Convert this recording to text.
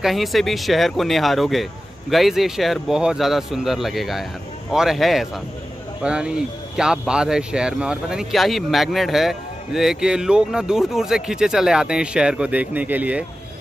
कहीं से भी शहर को निहारोगे गाइस, ये शहर बहुत ज़्यादा सुंदर लगेगा यार। और है ऐसा, पता नहीं क्या बात है शहर में, और पता नहीं क्या ही मैग्नेट है कि लोग ना दूर दूर से खींचे चले आते हैं इस शहर को देखने के लिए।